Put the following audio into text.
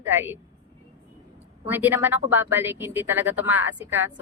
Kung hindi naman ako babalik, hindi talaga ito maaasikaso.